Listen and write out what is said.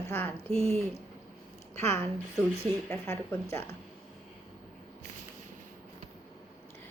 ถานที่ ทานซูชินะคะทุกคนจ๋า